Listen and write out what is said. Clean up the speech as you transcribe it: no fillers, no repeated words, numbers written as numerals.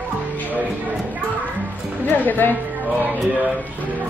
Did you have a good day? Oh, yeah.